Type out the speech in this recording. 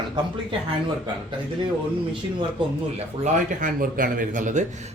Complete hand വർക്കാണ് കേട്ടോ. ഇതിൽ ഒന്നും മെഷീൻ വർക്ക് ഒന്നുമില്ല, ഫുള്ളായിട്ട് ഹാൻഡ് വർക്കാണ് വരുന്നുള്ളത്.